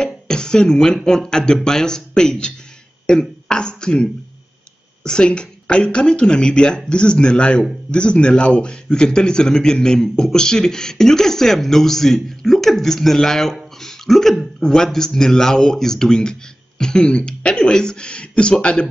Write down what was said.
A fan went on Adebayor's page and asked him, saying, are you coming to Namibia? This is Nelao. This is Nelao. You can tell it's a Namibian name. Oh, shit. And you guys say I'm nosy. Look at this Nelao. Look at what this Nelao is doing. Anyways, it's for